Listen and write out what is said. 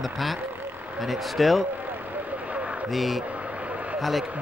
The pack, and it's still the Halik